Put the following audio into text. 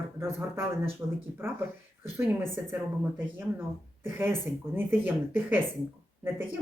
розгортали наш великий прапор. В Херсоні ми все це робимо таємно, тихесенько, не таємно, тихесенько, не таємно.